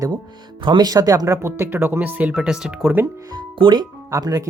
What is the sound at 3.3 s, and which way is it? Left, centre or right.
Speech, right.